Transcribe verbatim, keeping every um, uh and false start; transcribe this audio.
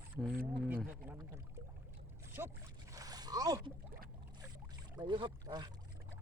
อืม มัน ชุบ เอา ได้อยู่ครับอ่ะ